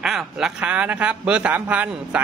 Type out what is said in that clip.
อ้าวราคานะครับเบอร์ 3,000